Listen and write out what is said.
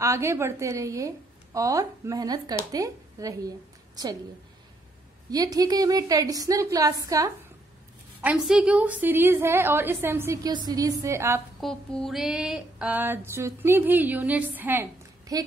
आगे बढ़ते रहिए और मेहनत करते रहिए। चलिए, ये ठीक है, ये मेरी ट्रेडिशनल क्लास का एमसीक्यू सीरीज है और इस एमसीक्यू सीरीज से आपको पूरे जितनी भी यूनिट्स हैं, ठीक।